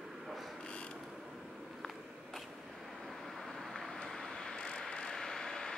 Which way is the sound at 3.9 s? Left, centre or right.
Centre.